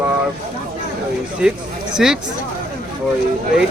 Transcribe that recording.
ওই 6 6 ওই 8।